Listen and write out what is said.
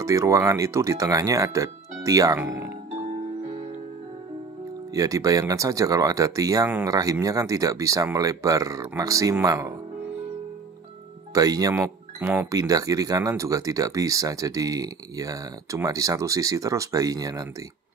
Di ruangan itu di tengahnya ada tiang. Ya dibayangkan saja kalau ada tiang, rahimnya kan tidak bisa melebar maksimal. Bayinya mau pindah kiri kanan juga tidak bisa. Jadi ya cuma di satu sisi terus bayinya nanti.